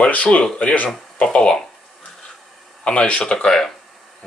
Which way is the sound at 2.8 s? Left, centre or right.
Left.